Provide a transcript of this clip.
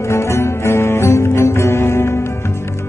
(no speech)